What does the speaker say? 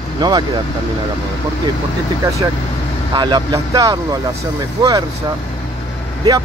No va a quedar tan bien agarrado. ¿Por qué? Porque este kayak, al aplastarlo, al hacerle fuerza, de a